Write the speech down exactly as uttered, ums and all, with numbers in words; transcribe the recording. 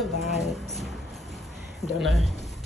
Vibes. Don't know.